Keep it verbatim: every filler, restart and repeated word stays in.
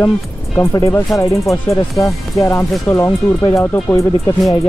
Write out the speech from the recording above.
एकदम कंफर्टेबल सा riding posture इसका कि आराम से इसको लॉन्ग टूर पे जाओ तो कोई भी दिक्कत नहीं आएगी।